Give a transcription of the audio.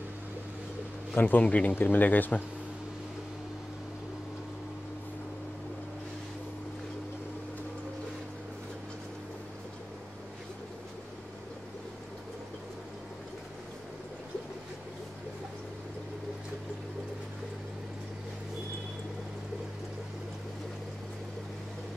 Confirm breeding pair मिलेगा इसमें।